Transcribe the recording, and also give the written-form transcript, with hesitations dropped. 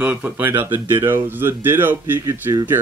Find out the Ditto. There's a Ditto Pikachu.